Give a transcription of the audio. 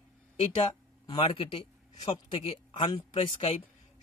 এটা মার্কেটে সব থেকে আনপ্রেসক্রাইব।